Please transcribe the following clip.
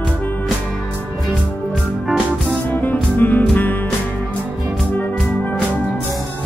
(no speech)